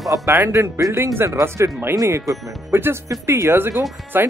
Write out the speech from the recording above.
Abandoned buildings and rusted mining equipment. But just 50 years ago, scientists